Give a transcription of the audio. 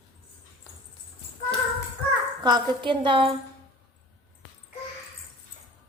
കാക്കയ്ക്ക് എന്താ?